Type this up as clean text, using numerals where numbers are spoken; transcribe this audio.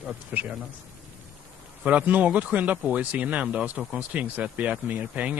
Att försenas. För att något skynda på i sin ända har Stockholms tingsrätt begärt mer pengar.